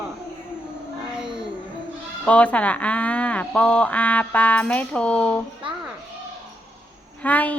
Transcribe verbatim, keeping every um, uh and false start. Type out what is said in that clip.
ไอ ปอสระอา ปออาปาไม่โท ป้า ให้